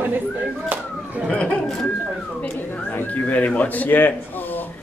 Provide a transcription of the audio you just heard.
Thank you very much. Yeah.